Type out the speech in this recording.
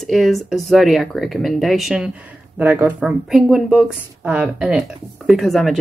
Is a zodiac recommendation that I got from Penguin Books, because I'm a